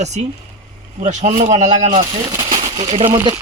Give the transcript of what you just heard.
পুরো স্বর্ণ বানা লাগানো আছে। তো এটার মধ্যে।